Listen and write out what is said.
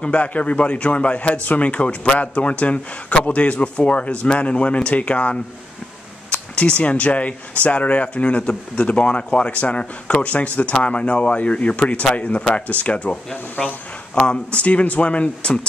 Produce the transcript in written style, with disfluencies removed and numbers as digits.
Welcome back, everybody, joined by head swimming coach Brad Thornton. A couple days before his men and women take on TCNJ Saturday afternoon at the DeBona Aquatic Center. Coach, thanks for the time. I know you're pretty tight in the practice schedule. Yeah, no problem. Stevens women, some